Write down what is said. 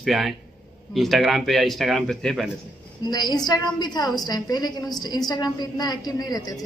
पे आए, इंस्टाग्राम पे या इंस्टाग्राम पे थे पहले से? नहीं, इंस्टाग्राम भी था उस टाइम पे, लेकिन उस इंस्टाग्राम पे इतना एक्टिव नहीं रहते थे।